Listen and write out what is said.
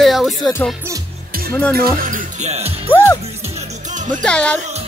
Yeah, we sweat up. I don't know. Woo! I'm tired.